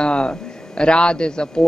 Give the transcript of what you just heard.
rade za